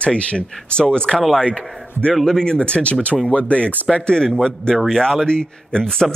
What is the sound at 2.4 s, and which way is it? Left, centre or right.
Speech, left.